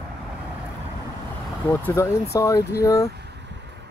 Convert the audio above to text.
Go to the inside here.